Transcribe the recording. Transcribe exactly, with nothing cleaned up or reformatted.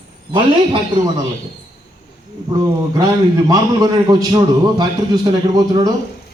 మళ్ళీ ఫ్యాక్టరీ ఓనర్లకి. ఇప్పుడు గ్రాండ్ ఇది మార్బుల్ కొనడానికి వచ్చినోడు ఫ్యాక్టరీ చూసుకొని ఎక్కడ పోతున్నాడు?